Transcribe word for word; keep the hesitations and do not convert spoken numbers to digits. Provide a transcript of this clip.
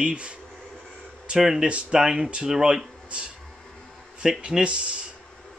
Turn this down to the right thickness.